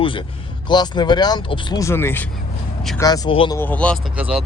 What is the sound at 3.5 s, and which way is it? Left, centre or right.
Speech, centre.